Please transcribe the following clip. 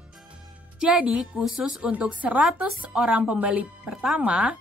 Jadi khusus untuk 100 orang pembeli pertama,